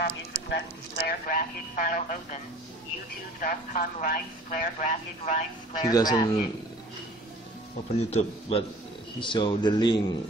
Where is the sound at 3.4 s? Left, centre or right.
Left.